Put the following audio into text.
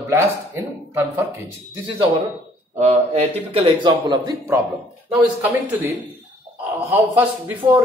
Blast in ton per kg. This is our a typical example of the problem. Now is coming to the how first before.